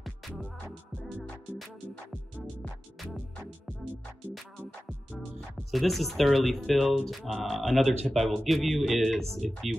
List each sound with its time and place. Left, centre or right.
0.4 s music: centre
5.7 s speech: centre